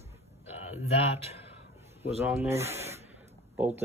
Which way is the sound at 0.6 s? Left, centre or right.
Centre.